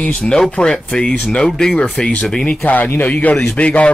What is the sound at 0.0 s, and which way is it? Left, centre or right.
Speech, left.